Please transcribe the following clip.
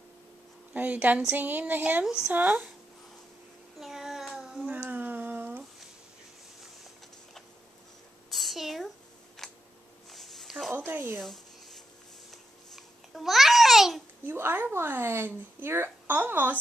Are you done singing the hymns, huh? No. No. 2. How old are you? 1. You are one. You're almost.